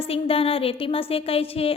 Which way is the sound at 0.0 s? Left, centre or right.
Left.